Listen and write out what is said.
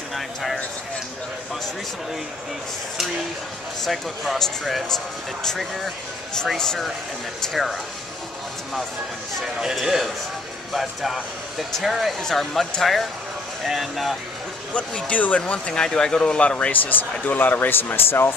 Nine tires, and most recently these three cyclocross treads, the Trigger, Tracer, and the Terra. That's a mouthful when you say it all. It is. But the Terra is our mud tire, and what we do, and one thing I do, I go to a lot of races. I do a lot of racing myself.